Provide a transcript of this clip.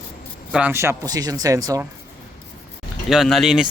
Crankshaft position sensor. Yon, nalinis.